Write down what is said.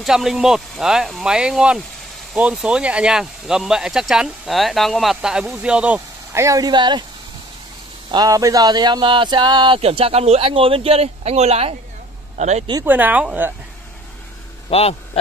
2001. Đấy, máy ngon, côn số nhẹ nhàng, gầm bệ chắc chắn. Đấy, đang có mặt tại Vũ Duy Ô tô. Anh em đi về đây. Bây giờ thì em sẽ kiểm tra cam lúi. Anh ngồi bên kia đi, anh ngồi lái. Ở đấy tí quên áo. Đấy. Vâng.